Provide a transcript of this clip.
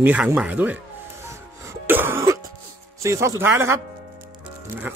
มีหางหมาด้วย สี่ซองสุดท้ายแล้วครับ นะฮะ